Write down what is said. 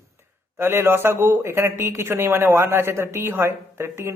তাহলে লসাগু এখানে টি কিছু নেই, মানে ওয়ান আছে, তাহলে টি হয়। তাহলে টি।